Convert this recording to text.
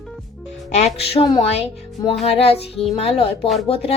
এক সময় মহারাজ হিমালয় পর্বতরাজ।